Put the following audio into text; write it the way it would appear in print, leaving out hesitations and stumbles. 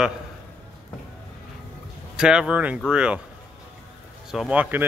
Tavern and Grill. So I'm walking